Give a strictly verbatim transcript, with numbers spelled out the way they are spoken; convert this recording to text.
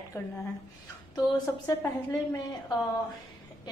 करना है। तो सबसे पहले मैं आ,